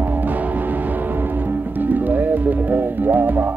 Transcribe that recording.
She landed her Yamaha.